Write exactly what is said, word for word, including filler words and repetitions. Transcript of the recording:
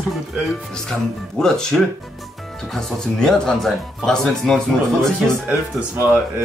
neunzehnhundertelf. Das kann, Bruder, chill. Du kannst trotzdem näher dran sein. Was, wenn es neunzehnhundertvierzig ist? neunzehnhundertelf, das war... Äh,